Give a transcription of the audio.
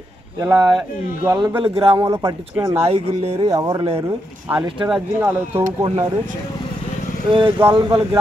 ఇలా ఈ గొల్లపల్లి గ్రామంలో పట్టించుకునే నాయకులు లేరు, ఎవరు లేరు. వాళ్ళ ఇష్టరాజ్యంగా వాళ్ళు తవ్వుకుంటున్నారు. గొల్లపల్లి.